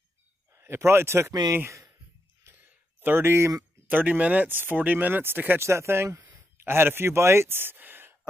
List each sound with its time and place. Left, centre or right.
0.6 s speech: right
3.0 s speech: right
3.3 s speech: right
3.8 s speech: right
5.6 s speech: right
6.1 s a sound: right